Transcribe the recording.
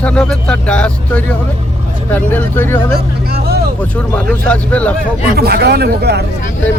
হবে, তার ডায়াস তৈরি হবে, প্যান্ডেল তৈরি হবে, প্রচুর মানুষ আসবে, লাখো মানুষ আসবে। এই।